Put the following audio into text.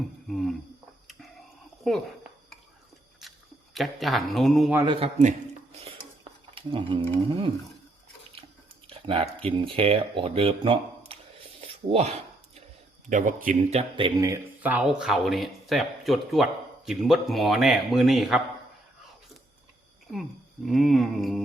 โอ้ จัดจ้านนัวๆเลยครับนี่ ขนาดกินแค่ออเดิร์ฟเนาะ ว้า เดี๋ยวว่ากินจัดเต็มนี่เซาเข่านี่แซ่บจวดจวดๆกินเบิดหมอแน่มื้อนี้ครับ